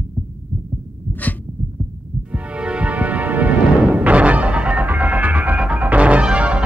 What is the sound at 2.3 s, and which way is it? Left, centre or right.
Music, right.